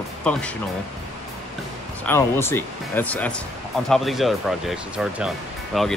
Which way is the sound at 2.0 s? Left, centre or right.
Centre.